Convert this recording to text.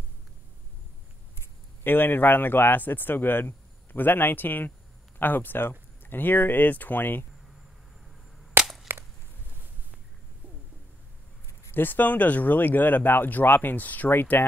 It landed right on the glass. It's still good. Was that 19? I hope so. And here is 20. This phone does really good about dropping straight down.